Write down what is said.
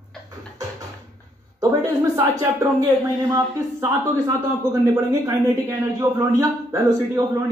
तो बेटे इसमें 7 चैप्टर होंगे एक महीने में आपके, सातों के सातों आपको करने पड़ेंगे। Kinetic energy of लौंडिया, velocity of लौंडिया।